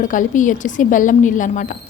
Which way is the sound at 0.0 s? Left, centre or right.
Left.